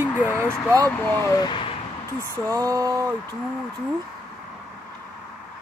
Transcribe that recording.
Je sais pas moi, tout ça et tout et tout.